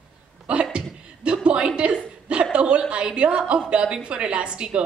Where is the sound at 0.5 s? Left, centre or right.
Right.